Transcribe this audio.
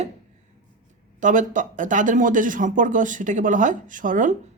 তবে তাদের মধ্যে যে সম্পর্ক সেটাকে বলা হয় সরল।